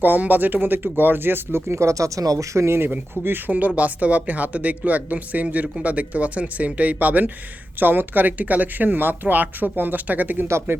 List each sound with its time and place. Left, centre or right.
0.0 s speech: right
2.9 s speech: right
10.7 s speech: right